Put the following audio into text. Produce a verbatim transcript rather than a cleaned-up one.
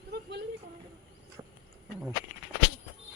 ও।